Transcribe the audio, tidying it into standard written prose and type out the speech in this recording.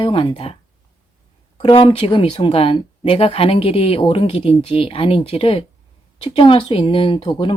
사용한다. 그럼 지금 이 순간 내가 가는 길이 옳은 길인지 아닌지를 측정할 수 있는 도구는